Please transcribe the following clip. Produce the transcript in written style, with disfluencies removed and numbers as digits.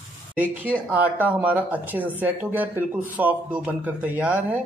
देखिए आटा हमारा अच्छे से सेट हो गया है, बिल्कुल सॉफ्ट डो बनकर तैयार है।